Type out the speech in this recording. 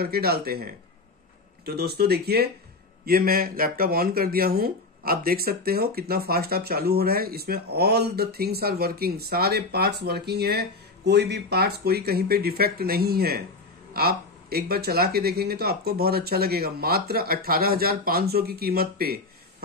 करके डालते हैं। तो दोस्तों देखिए, ये मैं लैपटॉप ऑन कर दिया हूं, आप देख सकते हो कितना फास्ट आप चालू हो रहा है। इसमें all the things are working, सारे पार्ट्स वर्किंग है, कोई भी पार्ट्स कोई कहीं पे डिफेक्ट नहीं है। आप एक बार चला के देखेंगे तो आपको बहुत अच्छा लगेगा। मात्र 18,500 की कीमत पे।